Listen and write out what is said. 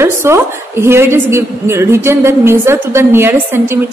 So here it is written that measure to the nearest centimeter.